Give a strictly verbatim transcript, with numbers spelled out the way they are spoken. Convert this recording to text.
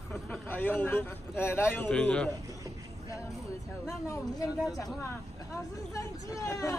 他用录，哎，他用录的。要用录的才有。那那我们先不要讲话，老师再见。